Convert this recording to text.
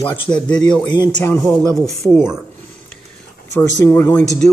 Watch that video and Town Hall level 4. First thing we're going to do